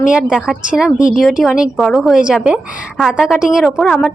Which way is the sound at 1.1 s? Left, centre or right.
Centre.